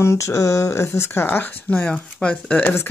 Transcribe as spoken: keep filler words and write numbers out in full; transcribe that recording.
Und äh, F S K acht, naja, weiß, äh, F S K.